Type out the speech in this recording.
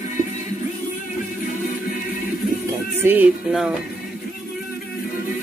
You can see it now.